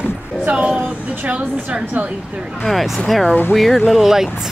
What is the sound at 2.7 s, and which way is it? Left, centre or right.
Speech, centre.